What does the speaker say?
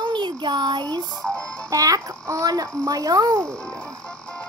You guys back on my own.